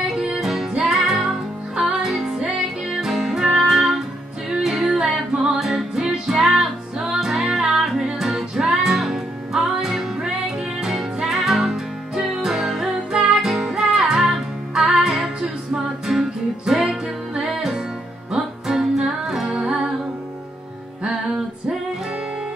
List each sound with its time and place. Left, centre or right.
0.2 s music: centre
15.7 s music: centre
21.0 s music: centre